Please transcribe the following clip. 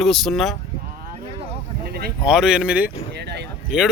40 68 7.